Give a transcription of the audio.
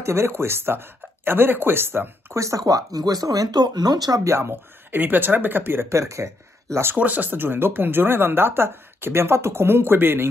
Avere questa qua in questo momento non ce l'abbiamo e mi piacerebbe capire perché la scorsa stagione, dopo un girone d'andata che abbiamo fatto comunque bene.